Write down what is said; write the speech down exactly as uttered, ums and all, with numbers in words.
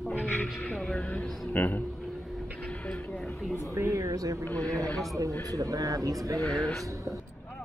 Foliage colors. Mm-hmm. They got these bears everywhere. I guess they want you to buy these bears.